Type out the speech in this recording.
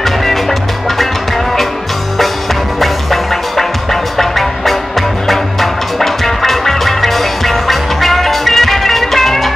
(no speech)